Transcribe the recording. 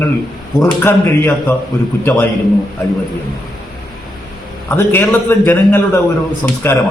പൊറുക്കാൻ കഴിയാത്ത ഒരു കുറ്റമായിരുന്നു അഴിമതി എന്നത്. അത് കേരളത്തിലെ ജനങ്ങളുടെ ഒരു സംസ്കാരമാണ്.